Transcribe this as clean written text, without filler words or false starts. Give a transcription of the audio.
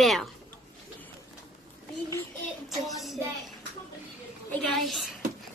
Now. Hey guys.